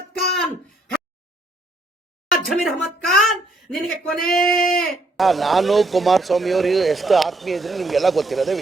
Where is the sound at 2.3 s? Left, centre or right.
Centre.